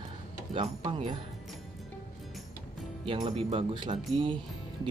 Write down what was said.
Gampang ya. Yang lebih bagus lagi.